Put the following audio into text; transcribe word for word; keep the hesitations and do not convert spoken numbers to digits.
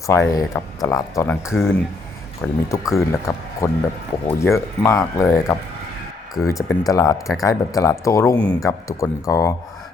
ไฟกับตลาดตอนกลางคืน ก็จะมีทุกคืนแหละครับ คนแบบโอ้โหเยอะมากเลยครับ คือจะเป็นตลาดคล้ายๆ แบบตลาดโต้รุ่งครับ ทุกคนก็